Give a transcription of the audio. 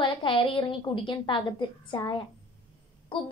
പോലെ കയറി ഇറങ്ങി കുടിക്കാൻ പാകത്തിൽ ചായ.